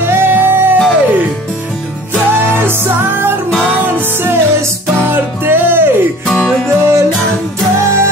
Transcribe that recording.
Desarmarse es parte delante.